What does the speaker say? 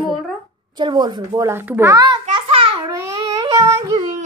बोल रहा। चल बोल फिर, बोला तू बोल। हाँ कैसा है?